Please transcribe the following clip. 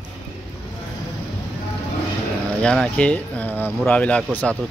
Yanaki muraviylar ko'rsatib.